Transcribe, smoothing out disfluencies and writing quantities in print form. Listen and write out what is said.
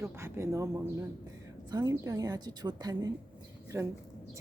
밥에 넣어 먹는 성인병에 아주 좋다는 그런.